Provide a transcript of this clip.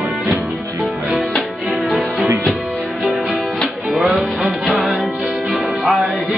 My funeral G Speechless. Well, sometimes I